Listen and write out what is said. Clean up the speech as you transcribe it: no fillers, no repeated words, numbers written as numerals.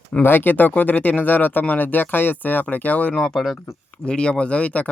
બાકી તો કુદરતી નજારો તમને દેખાય જ છે, આપણે કહેવું ન પડે, વિડીયોમાં જોઈ.